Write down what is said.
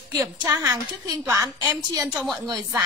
Kiểm tra hàng trước khi thanh toán. Em tri ân cho mọi người giá.